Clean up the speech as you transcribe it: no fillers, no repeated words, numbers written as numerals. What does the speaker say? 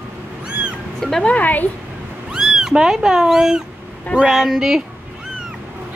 Say bye-bye. Bye-bye, Bye-bye. Randy.